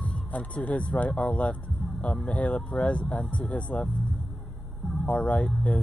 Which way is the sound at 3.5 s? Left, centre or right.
Left.